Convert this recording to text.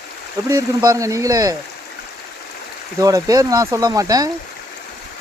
எப்படி இருக்குன்னு பாருங்கள் நீங்களே. இதோட பேர் நான் சொல்ல மாட்டேன்.